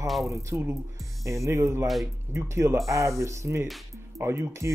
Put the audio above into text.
Howard and Tulu, and niggas like you kill a Ivory Smith or you kill.